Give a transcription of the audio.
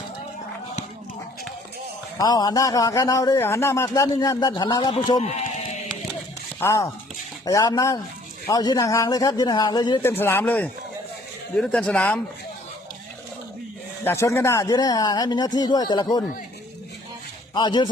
เอาหันหน้าเข้าหากันเอาดิหันหน้ามาด้านนี้นะด้านหันหน้าด้านผู้ชม เอาพยายามนะเอายืนห่างๆเลยครับยืนห่างๆเลยยืนให้เต็มสนามเลย ยืนให้เต็มสนาม อย่าชนกันนะยืนให้ห่างให้มีเนื้อที่ด้วยแต่ละคน เอายืน